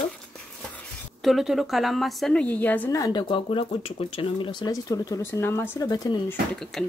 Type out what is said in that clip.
ቶሎ ቶሎ ካላማሰል ነው ይያዝና እንደ ጓጉላ ቁጭ ቁጭ ነው የሚለው። ስለዚህ ቶሎ ቶሎ ስናማስለው በትንንሹ ድቅቅ።